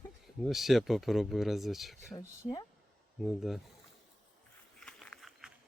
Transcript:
Ну, ще попробуй разочок. Що ще? Ну да.